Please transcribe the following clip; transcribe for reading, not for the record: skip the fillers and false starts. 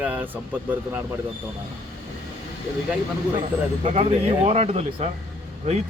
ಸಂಪತ್ ಭರಿತ ನಾಡು ಮಾಡಿದಂಥವ್ ನಾನು. ಹೀಗಾಗಿ ನನಗೂ ರೈತರ ಅದು ಹಾಗಾದ್ರೆ ಈ ಗೊತ್ತಿದೆ. ಹೋರಾಟದಲ್ಲಿ ಸರ್ ರೈತ.